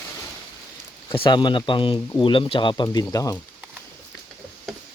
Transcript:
Kasama na pang ulam tsaka pambintang.